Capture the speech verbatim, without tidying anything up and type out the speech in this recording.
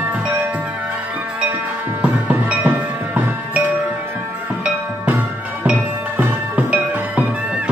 (no speech)